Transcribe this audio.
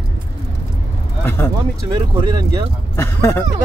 You want me to marry Korean girl?